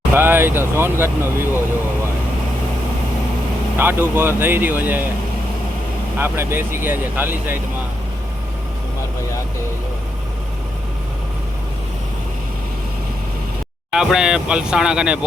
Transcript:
ભાઈ, તો સોનગઢનો વિવો જોવો ભાઈ, ટાઢું પર થઈ રહ્યો છે. આપણે બેસી ગયા છે ખાલી સાઈડમાં. કુમારભાઈ હાથે જો. આપણે પલસાણા કને.